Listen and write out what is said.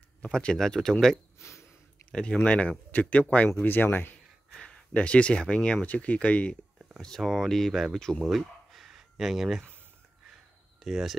Nó phát triển ra chỗ trống đấy. Đấy thì hôm nay là trực tiếp quay một cái video này để chia sẻ với anh em mà trước khi cây cho đi về với chủ mới nha anh em nhé. Thì sẽ.